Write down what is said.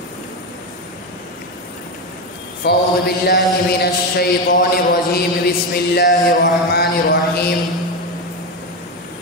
فأعوذ بالله من الشيطان الرجيم. بسم الله الرحمن الرحيم.